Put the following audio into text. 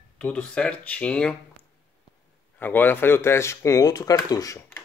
Tudo certinho. Agora eu farei o teste com outro cartucho.